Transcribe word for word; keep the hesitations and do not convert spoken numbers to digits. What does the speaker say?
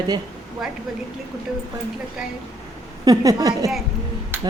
ते वाट बघितली कुठं, म्हटलं काय माई आली.